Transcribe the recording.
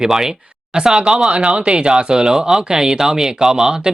ဖြစ်ပါတယ်။အစာကောင်းမှအနှောင်းတေချာဆိုလို့အောက်ခံရေတောင်းမြင့်ကောင်းမှတ